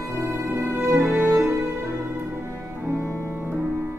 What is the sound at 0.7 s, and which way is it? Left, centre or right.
Music, right.